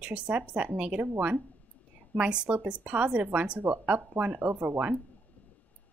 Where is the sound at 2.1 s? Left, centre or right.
Right.